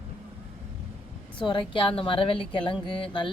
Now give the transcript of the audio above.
சுரைக்காய், அந்த மரவள்ளி கிழங்கு.